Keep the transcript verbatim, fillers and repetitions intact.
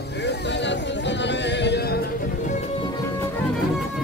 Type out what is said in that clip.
Esta es la Susana Bella.